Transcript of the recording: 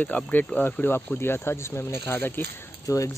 एक update video आपको दिया था जिसमें मैंने कहा था कि जो